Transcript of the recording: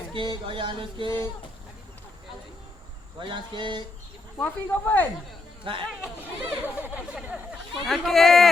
Sikit, goyang dulu sikit. Goyang sikit. Wafi Govan. Okey.